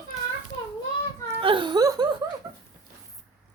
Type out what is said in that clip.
ครับเสียงแม่ครับ